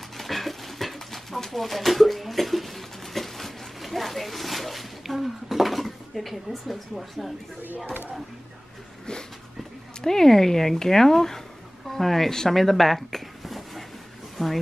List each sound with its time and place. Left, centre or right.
0.2 s dog: centre
7.6 s speech: right
10.0 s speech: centre
14.3 s a sound: centre